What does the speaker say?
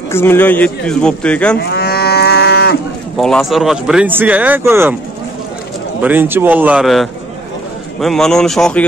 8 million 700 bo'pti ekan. Bolasi urg'och birinchisiga, ko'yim. Birinchi bolalari. Men mana uni shoxiga.